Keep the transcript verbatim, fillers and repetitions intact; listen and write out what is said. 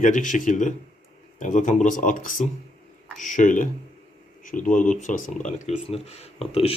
Gelecek şekilde. Yani zaten burası alt kısım. Şöyle. Şöyle duvara doğru tutarsam daha net görsünler. Hatta ışık.